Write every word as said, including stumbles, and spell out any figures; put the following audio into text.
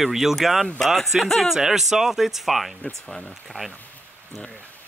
A real gun, but since it's airsoft, it's fine. It's fine. Yeah. Kind of. Yeah.